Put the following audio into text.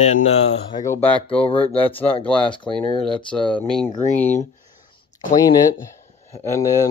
And I go back over it. That's not glass cleaner. That's Mean Green. Clean it, and then.